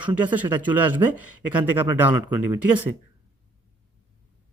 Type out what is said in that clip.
অপশনটি আছে সেটা চলে আসবে, এখান থেকে আপনারা ডাউনলোড করে নেবেন, ঠিক আছে।